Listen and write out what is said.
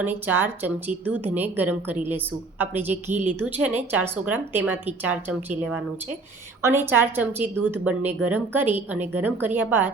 અને 4 ચમચી દૂધને ગરમ કરી લેશું. આપણે જે ઘી લીધું છે ને 400 ગ્રામ, તેમાંથી 4 ચમચી લેવાનું છે અને 4 ચમચી દૂધ બંને ગરમ કરી અને ગરમ કર્યા બાદ.